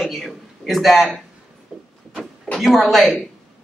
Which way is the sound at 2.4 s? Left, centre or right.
Centre.